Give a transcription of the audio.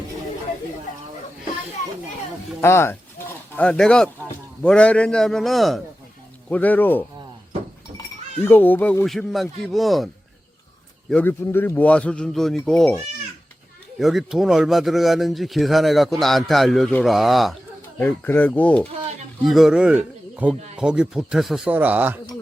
아, 내가 뭐라 그랬냐면은 그대로 이거 550만 깁은 여기 분들이 모아서 준 돈이고 여기 돈 얼마 들어가는지 계산해 갖고 나한테 알려줘라. 예, 그리고 이거를 거기 보태서 써라.